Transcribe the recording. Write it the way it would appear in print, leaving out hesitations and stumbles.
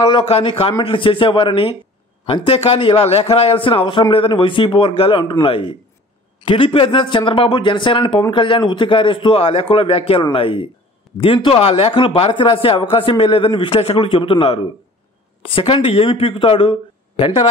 కానీ కామెంట్లు చేసేవారని, అంతేకాని ఇలా లేఖ రాయాల్సిన అవసరం లేదని వైసీపీ వర్గాలు అంటున్నాయి. టీడీపీ అధినేత చంద్రబాబు జనసేనాని పవన్ కళ్యాణ్ ఉతికారేస్తూ ఆ లేఖలో వ్యాఖ్యలున్నాయి. దీంతో ఆ లేఖను భారతి రాసే అవకాశమే లేదని విశ్లేషకులు చెబుతున్నారు. సెకండ్ ఏమి పీకుతాడు? పెంట.